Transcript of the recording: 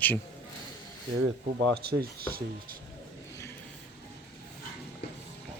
İçin. Evet, bu bahçe çiçeği için.